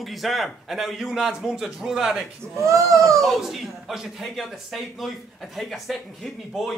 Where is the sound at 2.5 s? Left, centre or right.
Right.